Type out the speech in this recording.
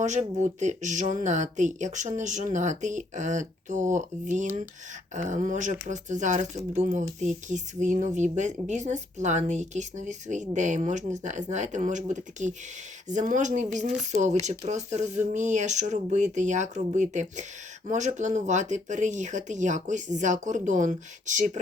Може бути жонатий. Якщо не жонатий, то він може просто зараз обдумувати якісь свої нові бізнес-плани, якісь нові свої ідеї. Можна, знаєте, може бути такий заможний бізнесовий, чи просто розуміє, що робити, як робити. Може планувати переїхати якось за кордон, чи